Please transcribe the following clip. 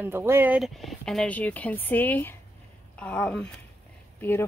The lid, and as you can see, beautiful.